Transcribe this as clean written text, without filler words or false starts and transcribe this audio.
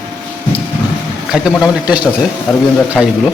খাইতে মোটামুটি টেস্ট আছে, আরবিয়ানরা খায় এগুলো।